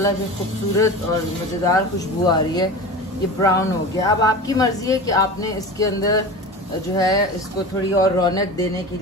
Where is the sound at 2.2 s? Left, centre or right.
Centre.